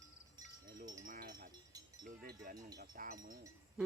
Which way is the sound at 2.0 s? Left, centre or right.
Right.